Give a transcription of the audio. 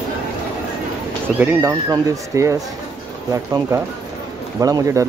So getting down from this stairs platform का बड़ा मुझे डर।